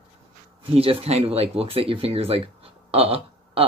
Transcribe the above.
He just kind of, like, looks at your fingers like,